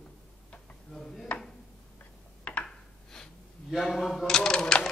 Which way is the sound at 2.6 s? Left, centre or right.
Centre.